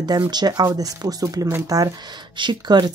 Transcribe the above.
Vedem ce au de spus suplimentar și cărți.